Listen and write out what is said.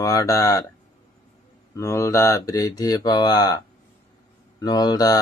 Order. নুলদা বৃদ্ধি পাওয়া। নুলদা।